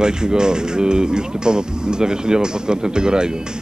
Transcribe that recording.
Go już typowo zawieszeniowo pod kątem tego rajdu.